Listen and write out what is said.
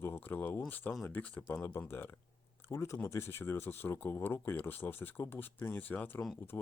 Крила ОУН став на бік Степана Бандери. У лютому 1940 року Ярослав Стецько був співініціатором утворення.